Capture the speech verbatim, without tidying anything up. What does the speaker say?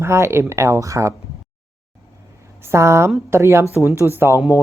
ห้า มิลลิลิตร ครับ สาม. เตรียม ศูนย์จุดสอง โม